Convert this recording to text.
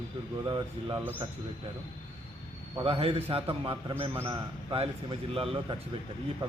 గుంటూరు, గోదావరి జిల్లాల్లో ఖర్చు పెట్టారు. 15% మాత్రమే మన రాయలసీమ జిల్లాల్లో ఖర్చు పెట్టారు. ఈ